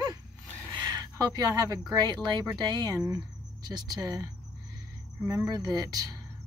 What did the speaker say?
Hope y'all have a great Labor Day, and just to remember that.